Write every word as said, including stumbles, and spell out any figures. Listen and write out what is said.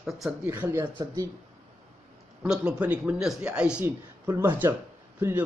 تصدي، خليها تصدي. نطلب فنك من الناس اللي عايشين في المهجر في.